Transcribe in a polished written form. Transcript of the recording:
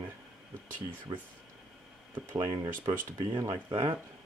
The teeth with the plane they're supposed to be in, like that.